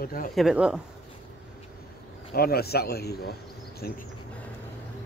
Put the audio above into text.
Yeah, but look. Oh no, it's that way you go, I think.